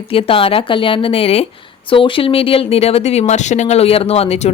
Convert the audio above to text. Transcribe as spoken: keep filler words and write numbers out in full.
എത്തിയ താര കല്യാണിന് നേരെ സോഷ്യൽ മീഡിയയിൽ നിരവധി വിമർശനങ്ങൾ ഉയർന്നു വന്നിട്ടുണ്ട്.